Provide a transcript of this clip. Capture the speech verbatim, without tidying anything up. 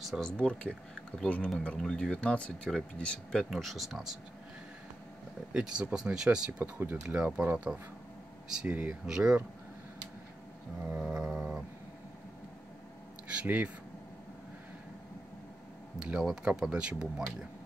С разборки, каталожный номер ноль девятнадцать тире пятьдесят пять ноль шестнадцать. Эти запасные части подходят для аппаратов серии жэ эр, шлейф для лотка подачи бумаги.